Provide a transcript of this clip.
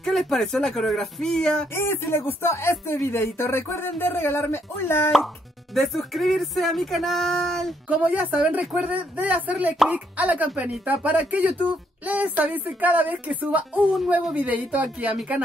¿Qué les pareció la coreografía? Y si les gustó este videito, recuerden de regalarme un like, de suscribirse a mi canal. Como ya saben, recuerden de hacerle clic a la campanita para que YouTube les avise cada vez que suba un nuevo videito aquí a mi canal.